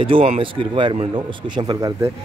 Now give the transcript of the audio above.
जो हम इसकी रिक्वायरमेंट हो उसको शफल करते हैं।